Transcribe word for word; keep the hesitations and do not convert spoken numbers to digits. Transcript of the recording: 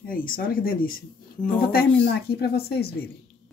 É isso, olha que delícia. Então, vou terminar aqui pra vocês verem.